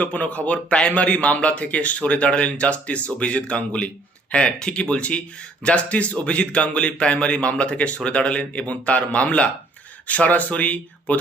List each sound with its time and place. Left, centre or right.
0.0 s a man's voice: left